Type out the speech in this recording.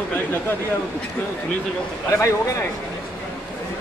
धक्का दिया। अरे भाई, हो गया ना।